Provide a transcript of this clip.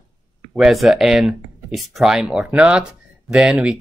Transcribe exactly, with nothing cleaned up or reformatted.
whether n is prime or not. Then we